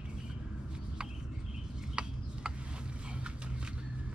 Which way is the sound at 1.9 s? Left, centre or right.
Centre.